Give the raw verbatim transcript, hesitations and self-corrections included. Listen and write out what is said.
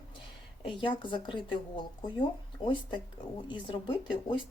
Як закрити голкою ось так і зробити ось.